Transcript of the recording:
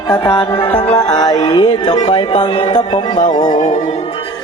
ท่านทั้งหลายจงคอยฟังกับผมเบา